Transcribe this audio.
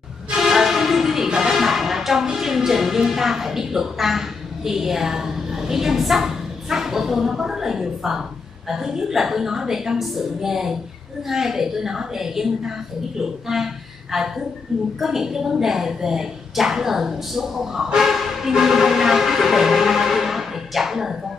Kính thưa quý vị và các bạn, trong cái chương trình Dân ta phải biết luật ta thì cái danh sách phát của tôi nó có rất là nhiều phần. Thứ nhất là tôi nói về tâm sự nghề, thứ hai về tôi nói về dân ta phải biết luật ta, có những cái vấn đề về trả lời một số câu hỏi. Tuy nhiên hôm nay cái chủ đề hôm nay tôi nói về trả lời câu